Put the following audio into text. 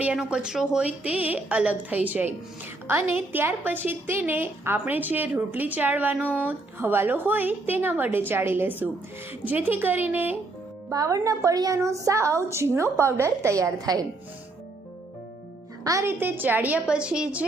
પળિયાનો કચરો હોય તે અલગ થઈ જાય અને ત્યાર પછી તેને આપણે જે રોટલી ચાળવાનો હવાલો હોય તેના વડે ચાળી લેશું, જેથી કરીને બાવળના પળિયાનો સાવ ઝીણો પાવડર તૈયાર થાય. આ રીતે ચાળ્યા પછી જે